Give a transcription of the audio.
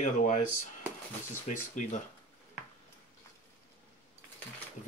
Otherwise, this is basically the